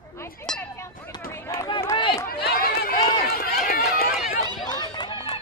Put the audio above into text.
I think that sounds like a great idea.